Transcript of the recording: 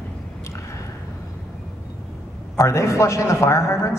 Are they flushing the fire hydrants?